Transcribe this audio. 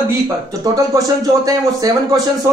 B पर। तो total question जो होते हैं वो 7 क्वेश्चन।